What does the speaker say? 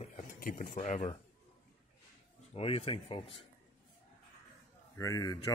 Have to keep it forever. So what do you think, folks? You ready to jump?